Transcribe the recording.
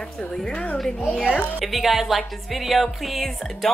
Absolutely loud in here. If you guys like this video, please don't